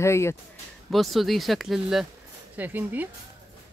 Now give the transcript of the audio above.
هي بصوا دي شكل شايفين دي؟